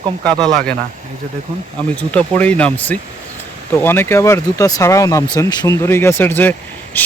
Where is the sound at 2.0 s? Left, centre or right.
Centre.